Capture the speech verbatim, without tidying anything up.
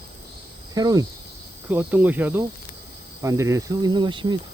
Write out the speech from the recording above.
새로운 그 어떤 것이라도 만들어낼 수 있는 것입니다.